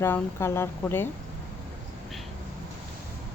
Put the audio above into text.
Brown colour করে।